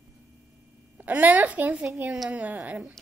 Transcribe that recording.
A menos que enseñe una nueva arma.